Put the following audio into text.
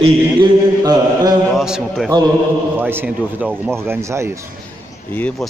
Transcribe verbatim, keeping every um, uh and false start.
O próximo prefeito vai, sem dúvida alguma, organizar isso. E você